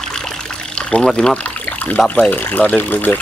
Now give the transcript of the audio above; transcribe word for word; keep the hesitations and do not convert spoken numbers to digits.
ผมว่าสิมา ดับไว้เราดึกๆ